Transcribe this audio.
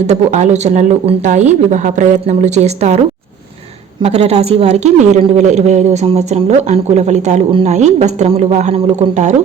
ఆలోచనలు ఉంటాయి. వివాహ ప్రయత్నములు చేస్తారు. మకర రాశి వారికి మే 2025 సంవత్సరంలో అనుకూల ఫలితాలు ఉన్నాయి. వస్త్రములు, వాహనములు కొంటారు.